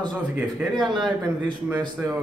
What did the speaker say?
Μας δόθηκε ευκαιρία να επενδύσουμε στο